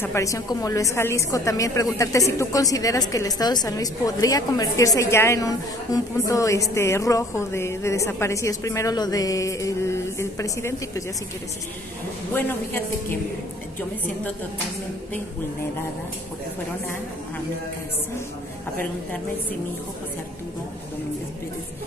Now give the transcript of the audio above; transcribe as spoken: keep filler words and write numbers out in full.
Desaparición como lo es Jalisco. También preguntarte si tú consideras que el estado de San Luis podría convertirse ya en un, un punto este rojo de, de desaparecidos. Primero lo de el, el presidente y pues ya si quieres este. Bueno, fíjate que yo me siento totalmente vulnerada porque fueron a, a mi casa a preguntarme si mi hijo José Arturo Domínguez Pérez.